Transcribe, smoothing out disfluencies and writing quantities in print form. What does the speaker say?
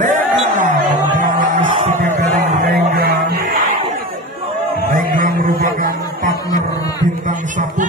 Rengga membalas dari Rengga. Rengga merupakan partner Bintang Saputra.